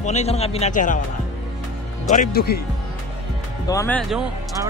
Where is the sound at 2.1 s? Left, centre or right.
Left.